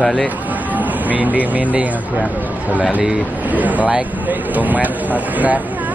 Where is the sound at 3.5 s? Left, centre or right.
Right.